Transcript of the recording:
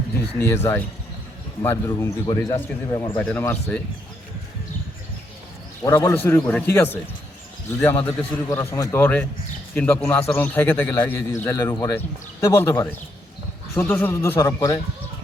জিনিস নিয়ে যায়, মারধর হুমকি করে। যে আজকে যেভাবে আমার বাইরে মারছে, ওরা বলে চুরি করে, ঠিক আছে, যদি আমাদেরকে চুরি করার সময় ধরে কিংবা কোনো আচরণ থেকে থেকে লাগে জেলের উপরে, তো বলতে পারে, শুধু শুধু দোষারোপ করে।